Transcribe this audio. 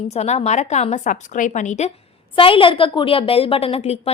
சொன்னால் மறக்காமல் சப்ஸ்கிரைப் பண்ணிவிட்டு சைடில் இருக்கக்கூடிய பெல் பட்டனை கிளிக்.